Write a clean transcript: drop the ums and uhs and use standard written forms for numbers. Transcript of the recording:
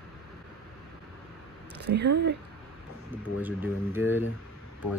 Say hi. The boys are doing good. Boys.